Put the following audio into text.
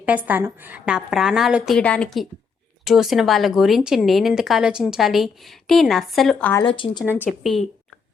చెప్పేస్తాను. నా ప్రాణాలు తీయడానికి చూసిన వాళ్ళ గురించి నేనెందుకు ఆలోచించాలి? నేను అస్సలు ఆలోచించనని చెప్పి.